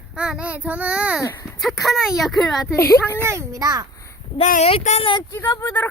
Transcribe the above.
아, 네. 저는 착한 아이 역을 맡은 창녀입니다. 네, 일단은 찍어보도록.